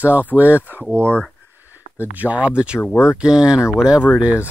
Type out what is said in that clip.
Yourself with, or the job that you're working, or whatever it is.